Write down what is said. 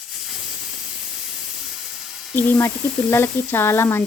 ఇవి మటుకి పిల్లలకి చాలా మంచి.